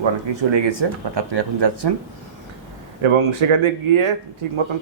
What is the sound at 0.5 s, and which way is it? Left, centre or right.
A man's voice, right.